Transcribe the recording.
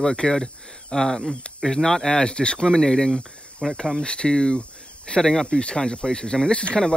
Kid is not as discriminating when it comes to setting up these kinds of places. I mean, this is kind of